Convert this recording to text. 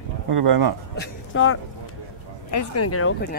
Thank you very much. So, it's going to get awkward now.